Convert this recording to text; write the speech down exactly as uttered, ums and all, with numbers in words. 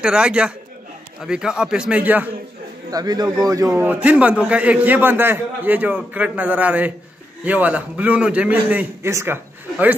आ गया अभी का ऑफिस में गया। तभी लोगों जो तीन बंदों का एक ये बंदा है, ये जो कट नजर आ रहे है ये वाला ब्लू नो जमील नहीं इसका और।